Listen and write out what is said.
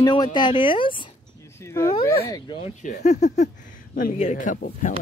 You know what that is? You see that bag, don't you? Let me get a couple pellets.